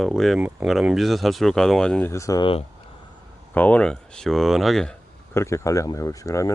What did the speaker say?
위에 안 그러면 미세살수를 가동하든지 해서 가온을 시원하게 그렇게 관리 한번 해보십시오. 그러면.